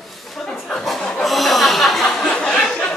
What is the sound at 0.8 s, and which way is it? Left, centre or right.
Chuckle, centre.